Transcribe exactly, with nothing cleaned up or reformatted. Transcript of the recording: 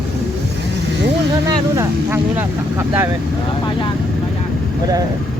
นู่นข้างหน้านู่นอ่ะ ทางนู้นอ่ะขับขับได้ไหม ป่ายางป่ายาง ไม่ได้